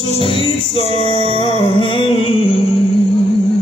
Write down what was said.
Sweet song.